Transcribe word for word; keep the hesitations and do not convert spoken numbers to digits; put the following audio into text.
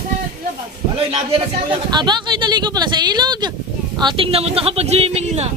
Maloy, nabiya na si Kuya. Aba, kayo naligo pala sa ilog. Ah, tingnan mo, nakapag-swimming na.